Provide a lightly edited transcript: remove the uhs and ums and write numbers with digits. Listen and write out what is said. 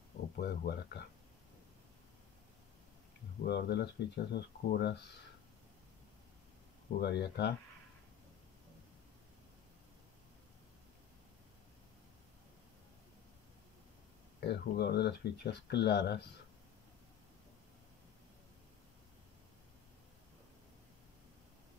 O puede jugar acá. El jugador de las fichas oscuras jugaría acá. El jugador de las fichas claras.